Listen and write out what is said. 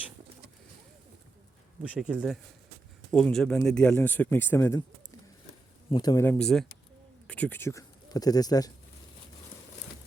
Bu şekilde olunca ben de diğerlerini sökmek istemedim. Muhtemelen bize küçük küçük patatesler.